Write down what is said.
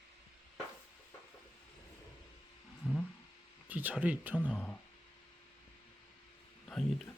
응? 네 자리 있잖아. 나 이래.